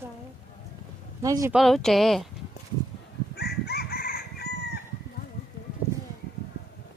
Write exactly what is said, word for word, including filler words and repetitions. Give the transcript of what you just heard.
Nói gì bao lâu trẻ.